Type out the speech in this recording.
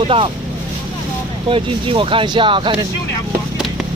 到，贵金金，我看一下，看。